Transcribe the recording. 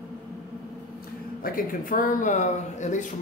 I can confirm, at least from